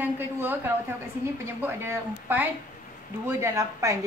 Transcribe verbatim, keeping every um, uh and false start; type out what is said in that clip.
Yang kedua, kalau awak tengok kat sini penyebut ada empat, dua dan lapan.